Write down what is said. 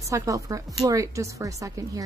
Let's talk about fluorite just for a second here.